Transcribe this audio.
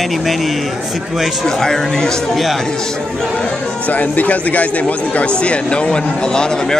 Many, many situations. Ironies that we face. So, and because the guy's name wasn't Garcia, a lot of Americans.